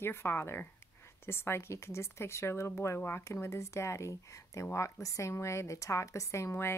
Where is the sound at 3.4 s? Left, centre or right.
Left.